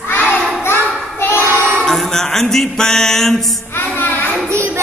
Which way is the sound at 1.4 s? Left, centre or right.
Right.